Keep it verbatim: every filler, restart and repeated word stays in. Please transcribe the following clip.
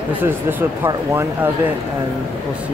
This is this was part one of it, and we'll see.